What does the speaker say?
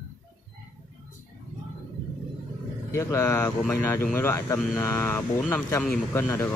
Thiếc là của mình là dùng cái loại tầm 400-500 nghìn một cân là được.